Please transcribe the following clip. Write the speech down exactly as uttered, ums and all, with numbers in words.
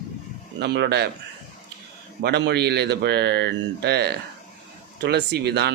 நம்மளோட வடமொழியில் இது பண்ணிட்ட துளசி விதான.